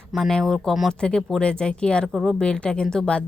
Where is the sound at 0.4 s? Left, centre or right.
Centre.